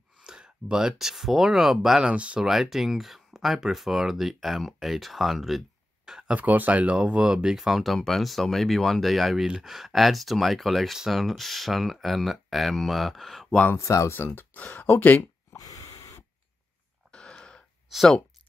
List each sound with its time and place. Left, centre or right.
0.2 s speech: centre
2.4 s speech: centre
6.0 s a sound: centre
6.3 s speech: right; by 13.6 s centre
13.7 s speech: left
14.1 s speech: left
15.5 s snort: left
17.1 s a sound: centre
17.9 s speech: centre